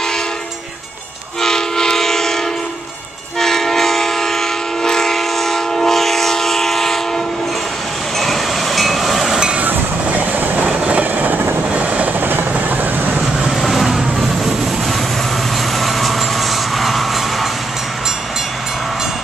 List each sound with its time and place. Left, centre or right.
1.4 s train: centre
8.2 s train: centre
9.7 s train: right
10.6 s train: right
13.5 s vehicle: centre